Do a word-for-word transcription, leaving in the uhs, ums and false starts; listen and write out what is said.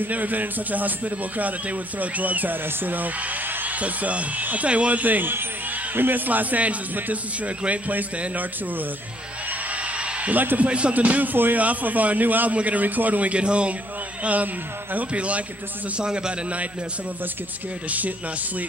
We've never been in such a hospitable crowd that they would throw drugs at us, you know. Because uh, I'll tell you one thing, we miss Los Angeles, but this is sure a great place to end our tour with. We'd like to play something new for you off of our new album we're gonna record when we get home. Um, I hope you like it. This is a song about a nightmare. Some of us get scared to shit in our sleep.